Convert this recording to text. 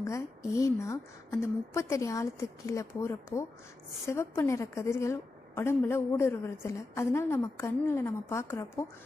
ஏன்னா அந்த 30 அடி ஆழத்துக்கு கீழே போகிறப்போ சிவப்பு நிற கதிர்கள் உடம்புல ஊடுருவுறதில்ல. அதனால நம்ம கண்ணில் நம்ம பார்க்குறப்போ.